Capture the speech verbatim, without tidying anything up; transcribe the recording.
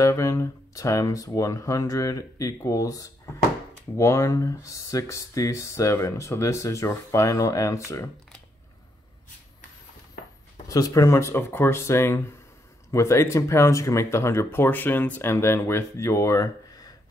Seven times one hundred equals one sixty-seven. So this is your final answer. So it's pretty much, of course, saying with eighteen pounds, you can make the hundred portions, and then with your